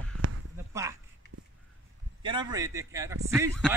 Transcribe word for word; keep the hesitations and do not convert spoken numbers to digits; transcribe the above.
In the back. Get over here, dickhead. I can see his face.